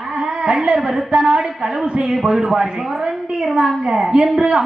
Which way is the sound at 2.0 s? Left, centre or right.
Centre.